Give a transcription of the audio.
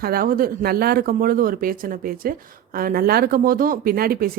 அதாவது நல்லா இருக்கும் பொழுது ஒரு பேச்சுன பேச்சு, நல்லா இருக்கும் போதும் பின்னாடி பேசி.